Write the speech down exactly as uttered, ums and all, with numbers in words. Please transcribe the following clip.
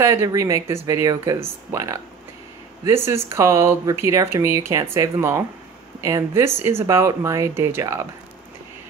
Decided to remake this video because why not? This is called Repeat After Me, You Can't Save Them All, and this is about my day job.